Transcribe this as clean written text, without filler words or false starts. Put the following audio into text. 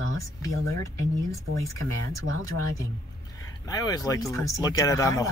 Loss, be alert and use voice commands while driving. And I always like to look at it on the